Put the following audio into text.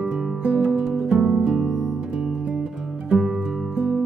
(no speech)